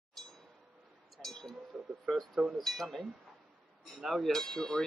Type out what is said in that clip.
Tension. So the first tone is coming. And now you have to orient.